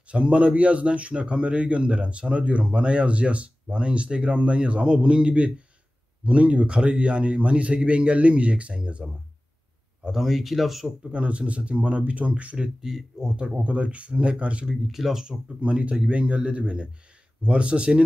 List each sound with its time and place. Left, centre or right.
0.1 s a man's voice: right
10.1 s speech: centre
11.1 s a man's voice: right
12.8 s speech: centre
13.5 s a man's voice: right
14.7 s speech: centre
15.2 s speech: right